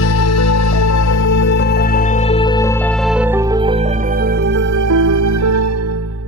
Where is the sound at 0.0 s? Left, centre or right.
Left.